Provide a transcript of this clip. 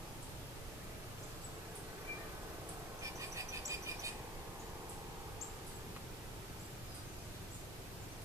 (no speech)